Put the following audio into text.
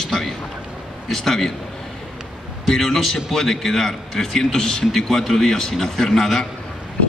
Está bien, está bien. Pero no se puede quedar 364 días sin hacer nada.